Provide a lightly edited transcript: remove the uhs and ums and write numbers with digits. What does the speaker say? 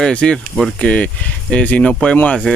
Decir, porque si no podemos hacer.